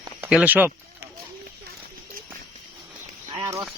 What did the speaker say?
গেলে সব।